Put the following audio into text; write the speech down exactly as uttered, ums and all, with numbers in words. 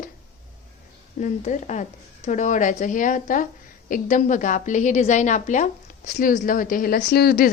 नंतर आत थोडं ओढायचं. हे आता एकदम बघा, आपले ही डिझाईन आपल्या स्लीव्जला होते. ह्याला स्लीव्ज डिझाईन.